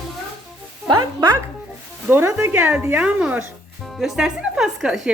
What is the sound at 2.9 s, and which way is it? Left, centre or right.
Speech, centre.